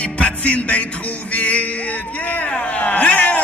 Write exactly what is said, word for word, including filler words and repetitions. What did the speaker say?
Il patine bien trop vite. Yeah! Yeah!